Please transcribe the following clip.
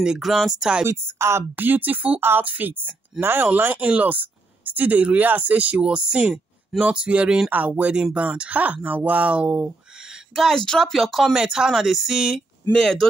In a grand style with her beautiful outfit. Na online in-laws still dey react say she was seen not wearing her wedding band. Ha, na wow. Guys, drop your comment how una dey see May Edochie.